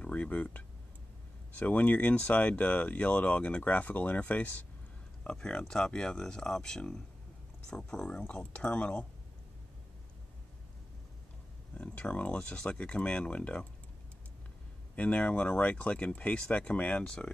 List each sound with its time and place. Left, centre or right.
0.0 s speech: left
5.2 s speech: centre
11.7 s speech: left
15.0 s speech: left